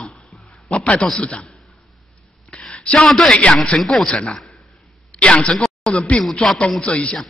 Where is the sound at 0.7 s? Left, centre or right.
Left.